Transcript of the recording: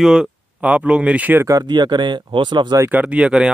आप लोग मेरी शेयर कर दिया करें, हौसला अफजाई कर दिया करें।